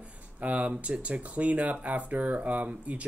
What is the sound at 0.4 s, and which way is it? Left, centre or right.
Speech, right.